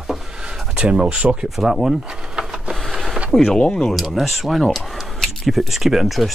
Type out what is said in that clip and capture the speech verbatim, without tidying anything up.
A ten mil socket for that one. We'll use a long nose on this, why not? Let's keep it, let's keep it interesting.